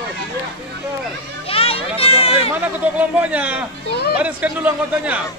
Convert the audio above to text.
Mana ketua kelompoknya? Bariskan dulu anggotanya.